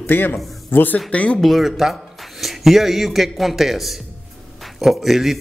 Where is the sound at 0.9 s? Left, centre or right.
Left.